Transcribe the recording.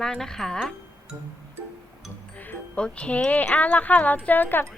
มากนะคะ โอเคเอาละค่ะ เราเจอกับ